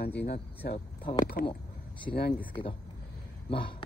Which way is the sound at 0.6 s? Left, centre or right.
Left.